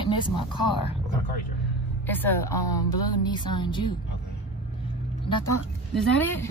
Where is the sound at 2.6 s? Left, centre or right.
Left.